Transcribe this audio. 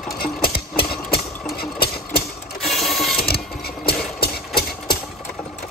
(no speech)